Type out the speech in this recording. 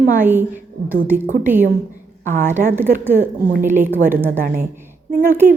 മായി ദ്യുതിക്കുട്ടിയും ആരാധകർക്ക് മുന്നിലേക്ക് വരുന്നതാണ്. നിങ്ങൾക്ക് ഈ